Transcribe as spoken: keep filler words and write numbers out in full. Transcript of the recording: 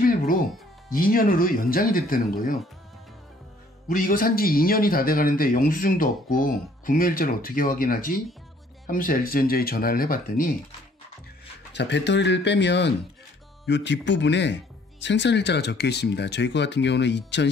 일부로 이 년으로 연장이 됐다는 거예요. 우리 이거 산지 이 년이 다 돼가는데 영수증도 없고 구매일자를 어떻게 확인하지? 하면서 엘지전자에 전화를 해봤더니, 자, 배터리를 빼면 요 뒷부분에 생산일자가 적혀 있습니다. 저희 거 같은 경우는.